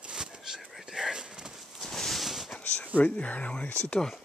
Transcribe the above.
Sit right there. And sit right there, and I want to get it done.